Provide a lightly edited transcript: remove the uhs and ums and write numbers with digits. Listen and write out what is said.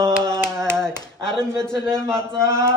A re mmethele matsogo.